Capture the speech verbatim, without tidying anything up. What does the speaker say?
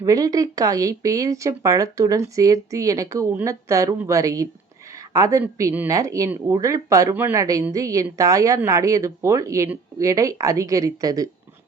வெள்ளரிக்காயை பேரீச்சம் பழத்துடன் சேர்த்து எனக்கு உண்ணத் தரும் வரையில். அதன் பின்னர் என் உடல் பருமனடைந்து என் தாயார் நாடியது போல் என் எடை அதிகரித்தது.